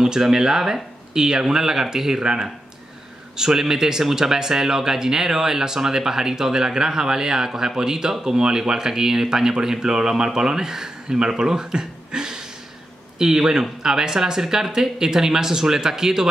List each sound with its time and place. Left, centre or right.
0.0 s speech: centre